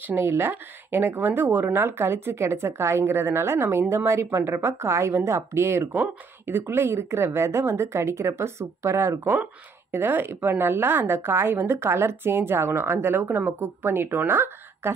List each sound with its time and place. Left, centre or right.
0.1 s a woman's voice: right